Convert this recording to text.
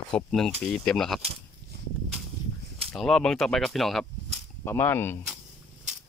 ครบ1 ปีเต็มแล้วครับ ต้องรอเบิ่งต่อไปครับพี่น้องครับ ประมาณ